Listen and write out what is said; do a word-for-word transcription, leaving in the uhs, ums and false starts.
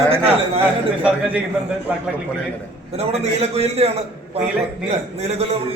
നിസാർക്ക ചെയ്യുന്നുണ്ട് ക്ലാ ക്ലാ ക്ലിക്കില്. പിന്നെ നമ്മുടെ നീലക്കുയിലിന്റെയാണ്. നീല- നീലക്കുയിൽ.